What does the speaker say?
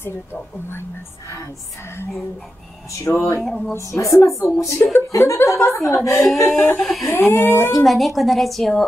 せると思います。はい。そうなんだね。面白い。面白い。ますます面白い。本当ですよね。今ね、このラジオ。